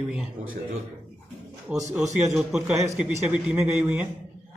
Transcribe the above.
हुई हैं। ओसिया जोधपुर का है, इसके पीछे अभी टीमें गई हुई हैं।